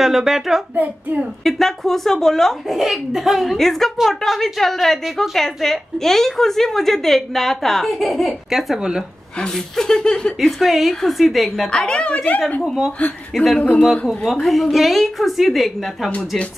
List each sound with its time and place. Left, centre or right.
0.0 s speech: centre
8.7 s speech: centre
9.4 s speech: centre
10.6 s speech: centre
11.7 s speech: centre
13.3 s speech: centre
13.6 s speech: centre
14.0 s speech: centre
16.1 s speech: centre